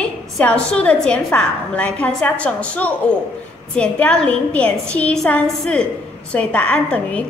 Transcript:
小数的减法，我们来看一下整数5减掉0.734，所以答案等于。